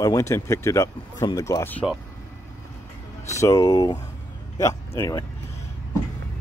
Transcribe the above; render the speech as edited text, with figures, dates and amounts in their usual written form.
I went and picked it up from the glass shop. So, yeah, anyway.